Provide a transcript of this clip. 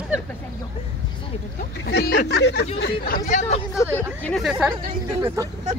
Yo. ¿César y Beto? Sí, yo sí estaba viendo de... ¿Quién es César? ¿Quién es Beto?